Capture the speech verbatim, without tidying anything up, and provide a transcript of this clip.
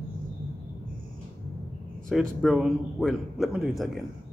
So it's brown. Well, let me do it again.